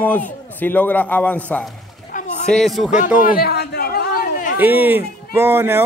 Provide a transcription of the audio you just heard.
Si logra avanzar. Se sujetó y pone.